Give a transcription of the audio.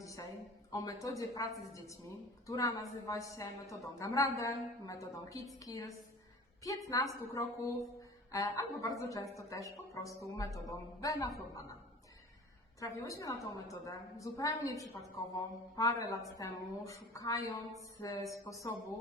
Dzisiaj o metodzie pracy z dziećmi, która nazywa się metodą Dam Radę, metodą Kids Skills, 15 kroków, albo bardzo często też po prostu metodą Bena Furmana. Trafiłyśmy na tą metodę zupełnie przypadkowo parę lat temu, szukając sposobu,